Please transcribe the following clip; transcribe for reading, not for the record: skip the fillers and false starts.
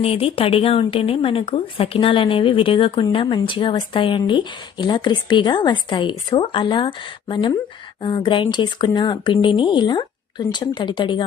అనేది తడిగా ఉంటేనే మనకు సకినాలు అనేవి విరగకుండా మంచిగా వస్తాయండి, ఇలా క్రిస్పీగా వస్తాయి. సో అలా మనం గ్రైండ్ చేసుకున్న పిండిని ఇలా కొంచెం తడి తడిగా.